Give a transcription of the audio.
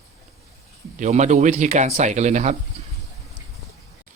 เดี๋ยวมาดูวิธีการใส่กันเลยนะครับ